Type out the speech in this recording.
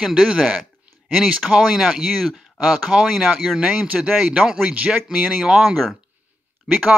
Can do that. And he's calling out you, calling out your name today. Don't reject me any longer. Because